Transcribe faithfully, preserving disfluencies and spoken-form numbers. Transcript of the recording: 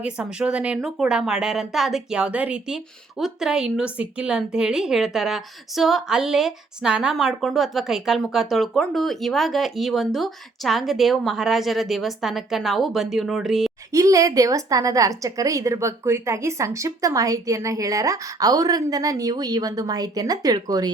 ಸಂಶೋಧನೆಯನ್ನು ಕೂಡ ಮಾಡ್ಯಾರಂತ. ಅದಕ್ಕೆ ಯಾವುದೇ ರೀತಿ ಉತ್ತರ ಇನ್ನೂ ಸಿಕ್ಕಿಲ್ಲ ಅಂತ ಹೇಳಿ ಹೇಳ್ತಾರ. ಸೊ ಅಲ್ಲೇ ಸ್ನಾನ ಮಾಡಿಕೊಂಡು ಅಥವಾ ಕೈಕಾಲು ಮುಖ ತೊಳ್ಕೊಂಡು ಇವಾಗ ಈ ಒಂದು ಚಾಂಗದೇವ್ ಮಹಾರಾಜರ ದೇವಸ್ಥಾನಕ್ಕೆ ನಾವು ಬಂದೀವಿ ನೋಡ್ರಿ. ಇಲ್ಲೇ ದೇವಸ್ಥಾನದ ಅರ್ಚಕರು ಇದ್ರ ಬಗ್ಗೆ ಕುರಿತಾಗಿ ಸಂಕ್ಷಿಪ್ತ ಮಾಹಿತಿಯನ್ನ ಹೇಳ್ಯಾರ. ಅವರಿಂದನ ನೀವು ಈ ಒಂದು ಮಾಹಿತಿಯನ್ನ ತಿಳ್ಕೋರಿ.